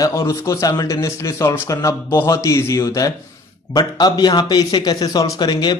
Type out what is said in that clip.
और उसको simultaneously solve करना बहुत ही इजी होता है। बट अब यहाँ पे इसे कैसे सॉल्व करेंगे?